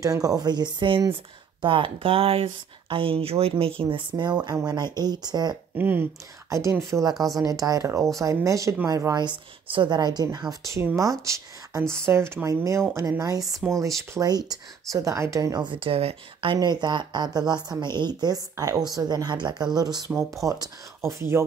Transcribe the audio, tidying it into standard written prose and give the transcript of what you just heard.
Don't go over your sins. But guys, I enjoyed making this meal, and when I ate it, I didn't feel like I was on a diet at all. So I measured my rice so that I didn't have too much and served my meal on a nice smallish plate so that I don't overdo it. I know that the last time I ate this, I also then had like a little small pot of yogurt.